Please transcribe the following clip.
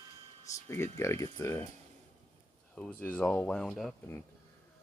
Spigot, got to get the hoses all wound up and